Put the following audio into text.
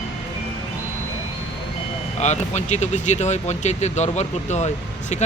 আর panchayat office যেতে হয়, পঞ্চায়েতের দরবার করতে হয়, সেখানে।